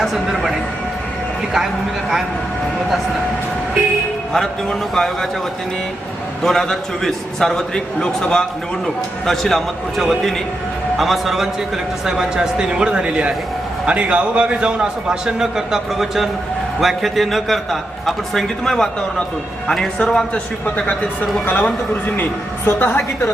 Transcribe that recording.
या संदर्भाने आपली काय भूमिका, काय मत असणार? भारत निवडणूक आयोगाच्या वतीने 2024 सार्वत्रिक लोकसभा निवडणूक तहसील अहमदपूरच्या वतीने आम्हा सर्वांची कलेक्टर साहेबांच्या हस्ते निवड झालेली आहे. आणि गावोगावी जाऊन असं भाषण न करता, प्रवचन व्याख्याते न करता, आपण संगीतमय वातावरणातून आणि हे सर्व आमच्या शिवपथकातील सर्व कलावंत गुरुजींनी स्वतः गीत.